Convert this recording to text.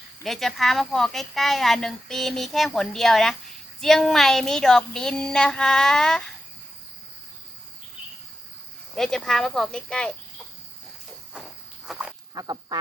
เดี๋ยวจะพามาผ่อใก้ๆ ค่ะ 1 ปีมีแค่หนเดียวนะ เจียงใหม่มีดอกดินนะคะ เดี๋ยวจะพามาผ่อใก้ๆ เอากับป